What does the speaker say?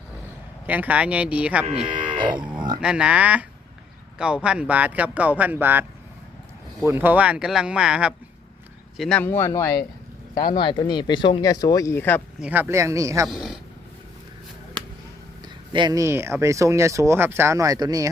แข้งขาใหญ่ดีครับนี่ นั่นนะ9,000 บาทครับ9,000 บาท ปุ่นพ่อว่านกำลังมาครับ สินำงัวหน่อยสาวหน่อยตัวนี้ไปส่งยะโสอีกครับนี่ครับเลี้ยงนี่ครับ เลี้ยงนี่เอาไปส่งยะโสครับสาวหน่อยตัวนี้